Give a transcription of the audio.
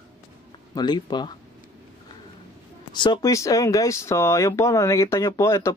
Mali pa. So quiz earn guys. So ayun po, nakikita nyo po, ito.